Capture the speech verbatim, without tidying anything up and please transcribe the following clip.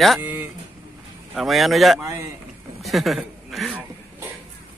Ya. Ramai anu ya.